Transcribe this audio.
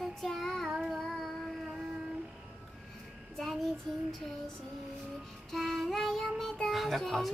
角落，在你听吹息，传来优美的旋。